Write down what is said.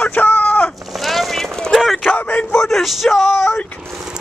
They're coming for the shark!